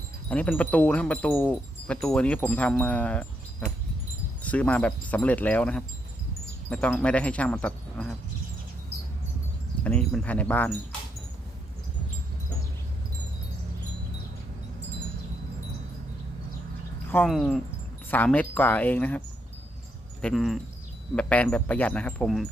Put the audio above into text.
อันนี้เป็นประตูนะครับประตูอันนี้ผมทำมาแบบ ซื้อมาแบบสำเร็จแล้วนะครับ ไม่ได้ให้ช่างมาตัดนะครับ อันนี้เป็นภายในบ้าน ห้อง3 เมตรกว่าเองนะครับ เป็น แบบแปลนแบบประหยัดนะครับ ผม